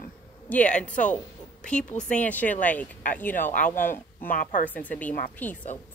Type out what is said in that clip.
Yeah, and so people saying shit like, you know, I want my person to be my peace. So